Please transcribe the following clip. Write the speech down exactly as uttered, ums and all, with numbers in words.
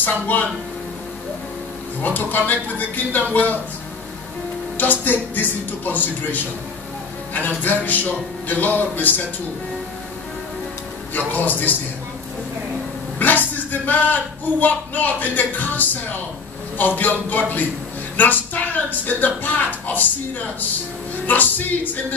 Psalm one. You want to connect with the kingdom wealth? Just take this into consideration. And I'm very sure the Lord will settle your cause this year. Blessed is the man who walked not in the counsel of the ungodly, nor stands in the path of sinners, nor sits in the